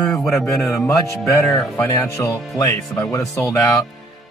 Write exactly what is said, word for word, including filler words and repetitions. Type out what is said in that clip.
Would have been in a much better financial place if I would have sold out.